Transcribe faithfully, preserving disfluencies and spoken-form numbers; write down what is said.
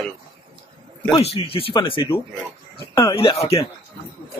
Pourquoi je suis, je suis fan de Sergio? Un, il est africain.